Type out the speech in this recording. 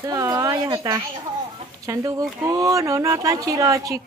Xwb os, yog has tas tshav ntuj kub kub no noj dlaab tsi los tsis.